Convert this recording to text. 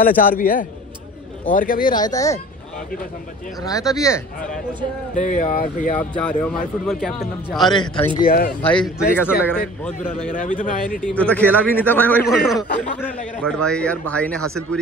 अचार भी है और क्या भैया, रायता है? बाकी बस हम बच्चे हैं। रायता भी है। अरे यार भैया आप जा रहे हो, हमारे फुटबॉल कैप्टन अब जा रहे हैं। अरे thank you यार। भाई तुझे कैसा लग रहा है? बहुत बुरा लग रहा है, अभी तो मैं आया नहीं टीम में। तू तो खेला भी नहीं था भाई, वही बोल रहा हूँ। फिर भी बुरा लग रहा है। बट भाई यार भाई ने हासिल पूरी।